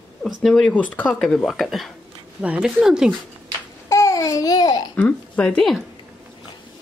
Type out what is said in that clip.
Fast nu var det ju hostkaka vi bakade. Vad är det för någonting? Mm, vad är det?